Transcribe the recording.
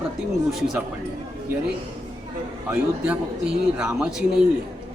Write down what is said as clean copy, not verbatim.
अप्रतिम गोष्टी सापडल्या की अरे, अयोध्या फक्त ही रामाची नाही आहे.